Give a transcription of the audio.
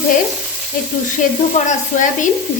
একটু সেদ্ধ করা সয়াবিন।